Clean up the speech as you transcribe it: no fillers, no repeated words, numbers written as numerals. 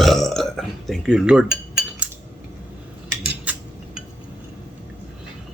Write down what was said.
Thank you, Lord.